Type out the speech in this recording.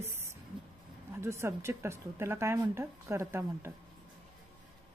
हा जो सब्जेक्ट असतो त्याला काय म्हणतात? कर्ता म्हणतात.